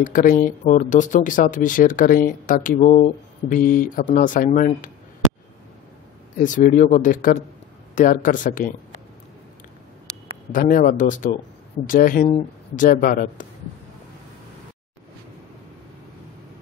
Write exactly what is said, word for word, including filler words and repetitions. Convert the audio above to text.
करें और दोस्तों के साथ भी शेयर करें ताकि वो भी अपना असाइनमेंट इस वीडियो को देखकर तैयार कर सकें। धन्यवाद दोस्तों। जय हिंद, जय भारत।